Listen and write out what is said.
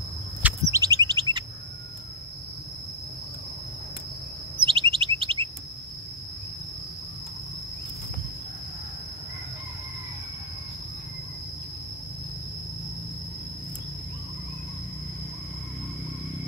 (no speech)